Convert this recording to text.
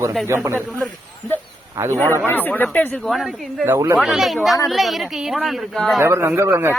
பாருங்க, ஜம்ப் பண்ணுது. உள்ள இருக்கு. இந்த அது ஓனா. ரெப்டைல்ஸ் இருக்கு, ஓனான் இருக்கு. இந்த உள்ள இருக்கு. இல்ல, இந்த உள்ள இருக்கு இருக்கு இருக்கு. இந்த பாருங்க, அங்க பாருங்க.